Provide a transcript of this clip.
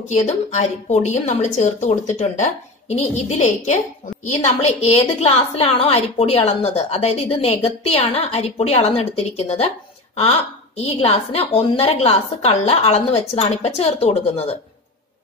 ും അരിപ്പൊടിയും നമ്മൾ ചേർത്ത് കൊടുത്തിട്ടുണ്ട്. ഇനി ഇതിലേക്ക് ഈ നമ്മൾ ഏത് ഗ്ലാസ്സിലാണോ അരിപ്പൊടി അളന്നത്, അതായത് ഇത് നികത്തിയാണ് അരിപ്പൊടി അളന്നെടുത്തിരിക്കുന്നത്, ഈ ഗ്ലാസ്സിന് 1.5 ഗ്ലാസ് കള്ള് അളന്ന് വെച്ചതാണ് ഇപ്പൊ ചേർത്ത് കൊടുക്കുന്നത്.